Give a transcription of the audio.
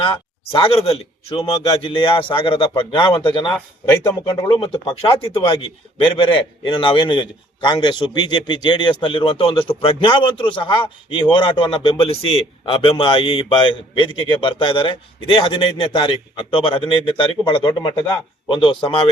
ಸಾಗರದಲ್ಲಿ, ಶಿವಮೊಗ್ಗ ಜಿಲ್ಲೆಯ ಸಾಗರದ ಪ್ರಜ್ಞಾವಂತ ಜನ, ರೈತ ಮುಖಂಡರುಗಳು ಮತ್ತು ಪಕ್ಷಾತೀತವಾಗಿ ಬೇರೆ ಬೇರೆ ಏನು ನಾವೇನು ಕಾಂಗ್ರೆಸ್, ಬಿಜೆಪಿ, ಜೆಡಿಎಸ್ ನಲ್ಲಿರುವಂತಹ ಒಂದಷ್ಟು ಪ್ರಜ್ಞಾವಂತರು ಸಹ ಈ ಹೋರಾಟವನ್ನ ಬೆಂಬಲಿಸಿ ಈ ವೇದಿಕೆಗೆ ಬರ್ತಾ ಇದ್ದಾರೆ. ಇದೇ 15ನೇ ತಾರೀಕು, ಅಕ್ಟೋಬರ್ 15ನೇ ತಾರೀಕು ಬಹಳ ದೊಡ್ಡ ಮಟ್ಟದ ಒಂದು ಸಮಾವೇಶ.